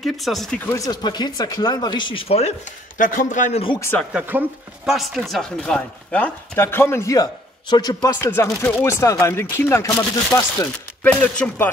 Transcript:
Gibt's, das ist die Größe des Pakets, da knallen wir richtig voll. Da kommt rein ein Rucksack, da kommt Bastelsachen rein. Ja? Da kommen hier solche Bastelsachen für Ostern rein. Mit den Kindern kann man ein bisschen basteln. Bälle zum Basteln.